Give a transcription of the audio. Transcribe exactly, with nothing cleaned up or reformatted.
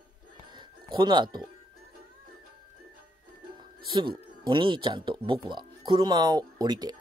この後、すぐお兄ちゃんと僕は車を降りて。